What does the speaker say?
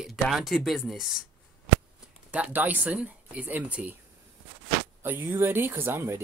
Get down to business. That Dyson is empty. Are you ready? Because I'm ready.